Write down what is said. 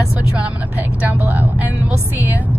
Guess which one I'm gonna pick down below, and we'll see.